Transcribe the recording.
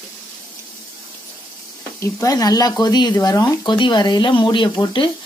இப்போ நல்லா கொதி இது வரும். கொதி வரையில் மூடியை போட்டு.